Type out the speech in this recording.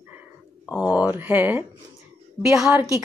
और है बिहार की।